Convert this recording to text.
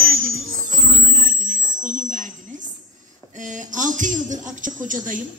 Geldiniz, sefa verdiniz, onur verdiniz. 6 yıldır Akçakoca'dayım.